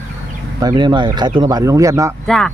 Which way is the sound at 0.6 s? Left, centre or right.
Centre.